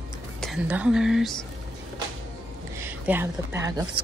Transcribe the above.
$10. They have the bag of